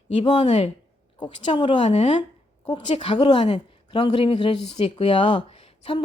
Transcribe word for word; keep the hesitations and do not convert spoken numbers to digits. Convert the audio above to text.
이 번을 꼭지점으로 하는, 꼭지각으로 하는 그런 그림이 그려질 수 있고요. 삼